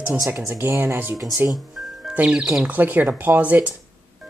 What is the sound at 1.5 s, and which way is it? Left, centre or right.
Music, centre.